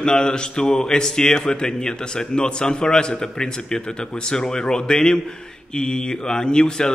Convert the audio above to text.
Что STF это не, так сказать, not sanforized, это, в принципе, это такой сырой raw denim, и они у себя.